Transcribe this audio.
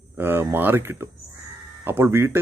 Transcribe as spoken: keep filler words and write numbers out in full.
മാറിക്കിട്ടും. അപ്പോൾ വീട്ടുകാർ.